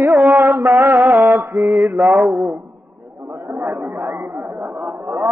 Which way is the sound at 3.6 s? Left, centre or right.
Right.